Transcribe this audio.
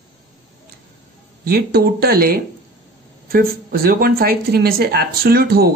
ये टोटल है 0.53 में से एब्सोल्यूट हो।